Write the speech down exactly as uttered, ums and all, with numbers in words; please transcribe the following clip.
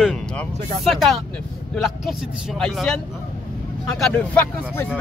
cent quarante-neuf de la Constitution haïtienne, en cas de vacances présidentielles.